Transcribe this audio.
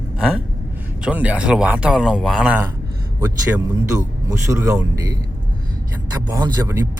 చూడండి అసలు వాతావరణం వాన వచ్చే ముందు ముసురుగా ఉండి ఎంత బాగుంది చెప్పండి.